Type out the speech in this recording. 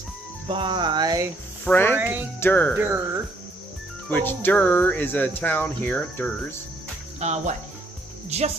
By Frank Durr. Which Durr is a town here, Durrs. What? Just